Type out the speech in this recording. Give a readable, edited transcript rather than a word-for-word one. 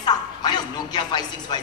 My Nokia 56.